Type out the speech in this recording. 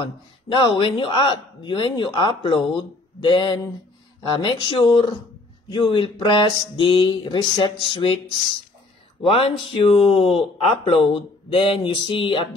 Now, when you upload, then make sure you will press the reset switch. Once you upload, then you see at